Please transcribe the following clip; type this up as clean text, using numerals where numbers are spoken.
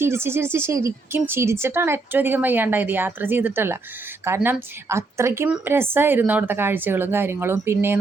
ചിരിച്ച് ചിരിച്ച് ശരിക്കും ചിരിച്ചിട്ടാണ് ഏറ്റവും അധികം വയ്യാണ്ടായത്, യാത്ര ചെയ്തിട്ടല്ല. കാരണം അത്രയ്ക്കും രസമായിരുന്നു അവിടുത്തെ കാഴ്ചകളും കാര്യങ്ങളും. പിന്നെ.